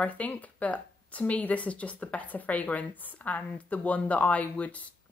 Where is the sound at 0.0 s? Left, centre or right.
Left.